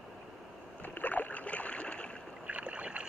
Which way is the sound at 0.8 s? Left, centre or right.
Left.